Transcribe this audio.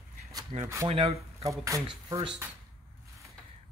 I'm going to point out a couple things first.